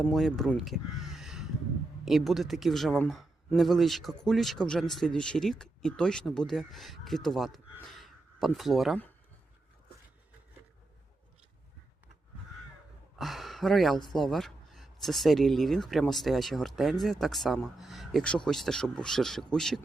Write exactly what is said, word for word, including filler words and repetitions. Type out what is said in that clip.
Самої бруньки. І буде таки вже вам невеличка кулечка вже на слідуючий рік і точно буде квітувати. Панфлора. Royal Flower. Це серія Living, прямостояча гортензія. Так само, якщо хочете, щоб був ширший кущик,